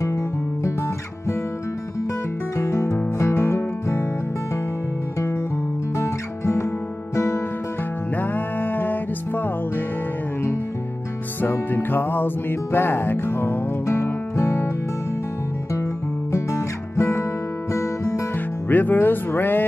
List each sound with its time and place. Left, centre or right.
2.5 s music: left
5.9 s music: left
8.2 s music: left
11.4 s music: left
16.3 s music: left
18.7 s speech: left